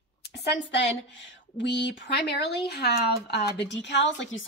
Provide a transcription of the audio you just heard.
Since then, we primarily have the decals like you saw.